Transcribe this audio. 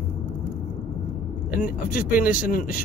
And I've just been listening to